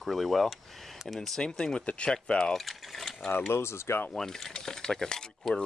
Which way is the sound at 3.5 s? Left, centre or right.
Left.